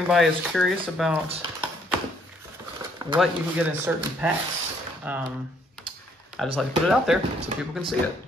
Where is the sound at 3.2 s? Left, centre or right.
Centre.